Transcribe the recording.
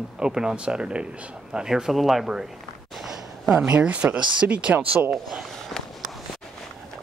Open on Saturdays. Not here for the library. I'm here for the city council.